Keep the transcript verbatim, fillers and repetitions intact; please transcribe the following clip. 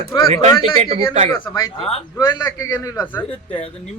Return ticket book ಆಗಿದೆ. ಮಾಹಿತಿ ಗೃಹ ಇಲಾಖೆಗೆ ಏನು ಇಲ್ಲ ಸರ್? ಇರುತ್ತೆ ಅದು. ನಿಮ್ಮ.